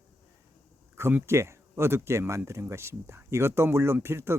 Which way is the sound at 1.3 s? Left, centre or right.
Right.